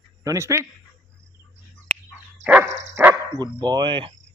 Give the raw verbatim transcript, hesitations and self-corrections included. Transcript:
Don't speak. Good boy.